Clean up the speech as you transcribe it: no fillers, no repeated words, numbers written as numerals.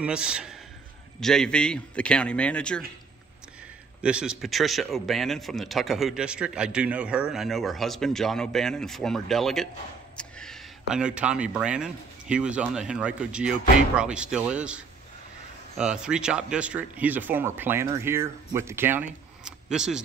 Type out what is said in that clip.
Miss JV, the county manager. This is Patricia O'Bannon from the Tuckahoe District. I do know her, and I know her husband, John O'Bannon, former delegate. I know Tommy Brannon. He was on the Henrico GOP, probably still is. Three Chop District. He's a former planner here with the county. This is